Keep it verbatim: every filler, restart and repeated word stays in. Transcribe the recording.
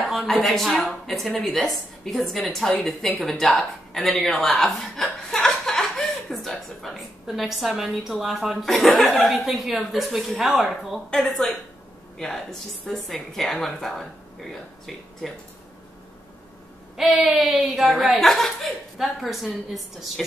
On I bet you WikiHow. It's gonna be this because it's gonna tell you to think of a duck and then you're gonna laugh. Cuz ducks are funny. The next time I need to laugh on cue, I'm gonna be thinking of this WikiHow article. And it's like, yeah, it's just this thing. Okay, I'm going with that one. Here we go. Three, two. Hey, you got it right. That person is.